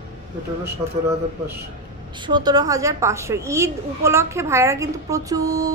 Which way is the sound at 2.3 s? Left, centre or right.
Centre.